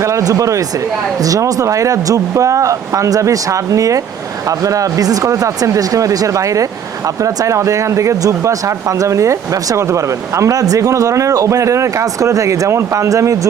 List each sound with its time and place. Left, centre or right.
0.0 s speech: right